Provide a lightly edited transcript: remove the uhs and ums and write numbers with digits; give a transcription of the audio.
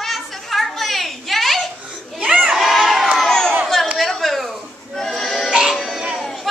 Class at Hartley. Yay? Yeah! A little bit of boo.